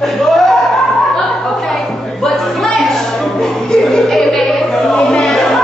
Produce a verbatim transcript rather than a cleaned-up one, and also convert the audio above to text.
Okay, but flesh, amen, amen.